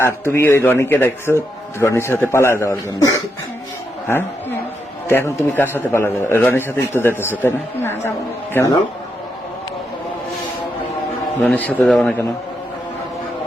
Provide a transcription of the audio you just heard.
আর তুমি ওই রনিকে ডাকছো রনির সাথে পালা যাওয়ার জন্য? হ্যাঁ। হ্যাঁ। তো এখন তুমি কার সাথে পালা যাবে? রনির সাথেই তো যাইতেছো, তাই না? না, যাবো না। কেন রনির সাথে যাবো না কেন?